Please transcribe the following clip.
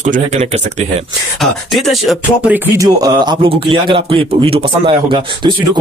को जो है कनेक्ट कर सकते हैं। हाँ, तो ये था प्रॉपर एक वीडियो आप लोगों के लिए। अगर आपको ये वीडियो पसंद आया होगा तो इस वीडियो को।